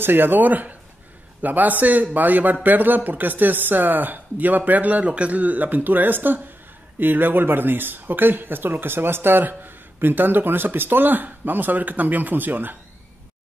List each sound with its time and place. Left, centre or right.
0.0 s speech: right